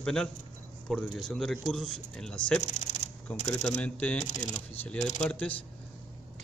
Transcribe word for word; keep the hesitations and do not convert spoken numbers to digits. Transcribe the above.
Penal por desviación de recursos en la S E P, concretamente en la Oficialía de Partes.